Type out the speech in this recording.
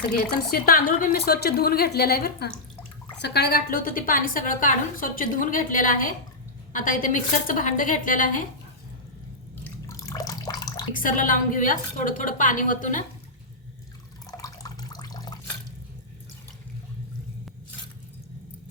घ्यायचं. आणि तांदूळ बी मी स्वच्छ धुवून घेतलेला आहे बरं का. सकाळी घातलं होतं ते पाणी सगळं काढून स्वच्छ धुवून घेतलेलं आहे. आता इथे मिक्सरचं भांडं घेतलेलं आहे, मिक्सरला लावून घेऊया थोडं थोडं पाणी वतून.